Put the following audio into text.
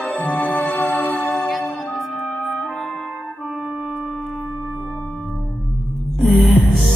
This.